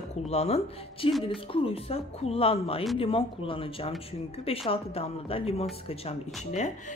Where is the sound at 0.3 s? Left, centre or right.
Left.